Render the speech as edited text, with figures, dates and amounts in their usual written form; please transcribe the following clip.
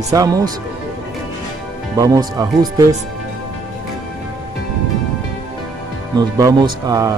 Vamos a ajustes, nos vamos a